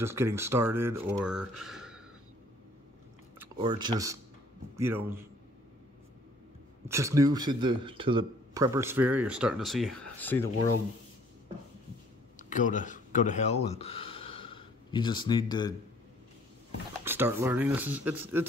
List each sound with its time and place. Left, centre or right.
0.0 s speech: centre
3.3 s a man's voice: centre
6.9 s speech: centre
12.4 s speech: left
17.0 s speech: centre